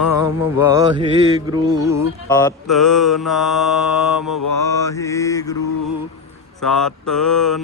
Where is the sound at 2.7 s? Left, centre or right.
Centre.